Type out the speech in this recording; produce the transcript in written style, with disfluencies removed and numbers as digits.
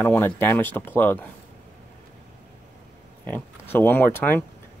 I don't want to damage the plug. Okay, so one more time.